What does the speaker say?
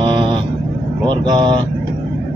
Keluarga.